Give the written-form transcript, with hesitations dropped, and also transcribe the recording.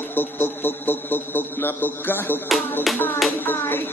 Na boca.